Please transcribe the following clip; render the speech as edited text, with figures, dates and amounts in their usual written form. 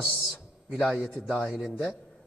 Vilayeti dahilinde.